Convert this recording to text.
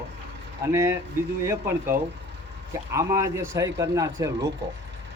અને બીજું એ પણ કહું કે આમાં જે સહી કરનાર છે લોકો.